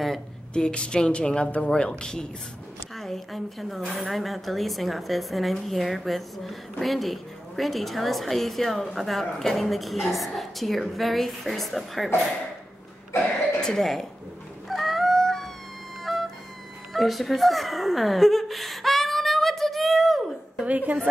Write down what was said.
The exchanging of the royal keys. Hi, I'm Kendall, and I'm at the leasing office, and I'm here with Brandy. Brandy, tell us how you feel about getting the keys to your very first apartment today. You're supposed to tell them. I don't know what to do. We can.